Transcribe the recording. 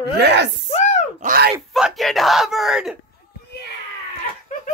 Yes! Woo! I fucking hovered! Yeah!